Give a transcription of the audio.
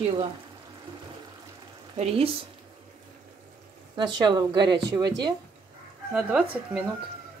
Рис сначала в горячей воде на 20 минут.